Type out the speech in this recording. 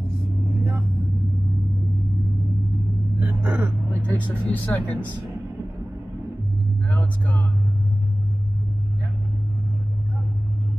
No. Only takes a few seconds. Now it's gone. Yep.